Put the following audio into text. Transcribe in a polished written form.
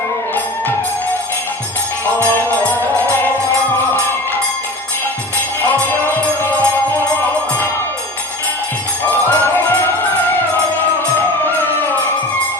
Hare.